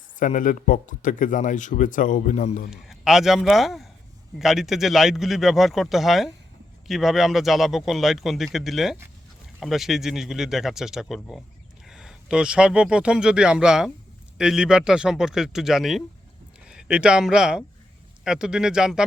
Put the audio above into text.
চ্যানেলের পক্ষ থেকে জানাই শুভেচ্ছা ও অভিনন্দন। আজ আমরা গাড়িতে যে লাইটগুলি ব্যবহার করতে হয়, কিভাবে আমরা জ্বালাবো, কোন লাইট কোন দিকে দিলে, আমরা সেই জিনিসগুলি দেখার চেষ্টা করব। তো সর্বপ্রথম যদি আমরা এই লিভারটা সম্পর্কে একটু জানি, এটা আমরা এতদিনে জানতাম।